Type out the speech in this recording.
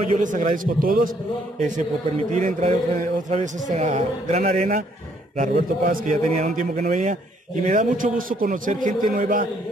Yo les agradezco a todos por permitir entrar otra vez a esta gran arena, la Roberto Paz, que ya tenía un tiempo que no venía, y me da mucho gusto conocer gente nueva.